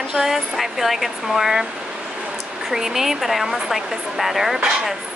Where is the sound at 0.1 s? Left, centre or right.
Centre.